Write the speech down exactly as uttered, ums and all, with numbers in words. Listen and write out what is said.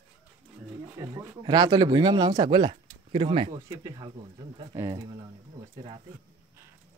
रातोले भुइँमा पनि लाउँछ गोला कि रुखमा? सेप्टे खालको हुन्छ नि त, भुइँमा लाउने पनि होस् रातै।